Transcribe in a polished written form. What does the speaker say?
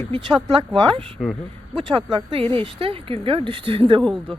Bir çatlak var. Bu çatlak da yeni işte Güngör düştüğünde oldu.